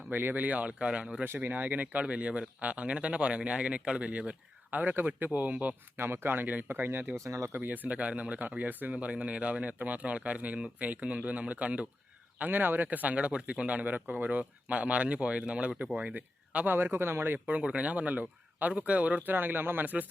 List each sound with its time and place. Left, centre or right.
0.1 s speech: right; by 1.2 s centre
1.2 s speech: right; by 4.4 s centre
4.7 s speech: right
6.0 s speech: right
7.3 s speech: right
7.5 s speech: right
17.6 s speech: centre